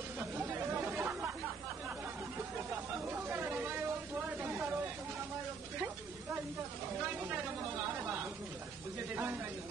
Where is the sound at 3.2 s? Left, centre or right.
Right.